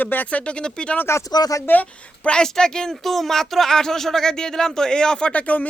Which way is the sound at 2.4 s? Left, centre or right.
Centre.